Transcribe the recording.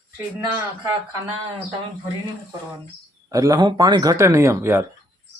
ફ્રીજના આખા ખાના તમે ભરીને શું કરવાનું? એટલે હું પાણી ઘટે નહીં એમ યાર.